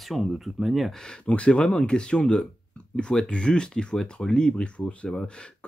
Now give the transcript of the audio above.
De toute manière. Donc c'est vraiment une question de... Il faut être juste, il faut être libre, il faut savoir.